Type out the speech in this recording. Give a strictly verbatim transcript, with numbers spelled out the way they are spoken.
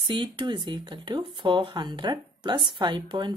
C two is equal to four hundred plus five point.